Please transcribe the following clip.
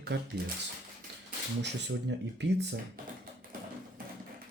Капець. Тому що сьогодні і піца.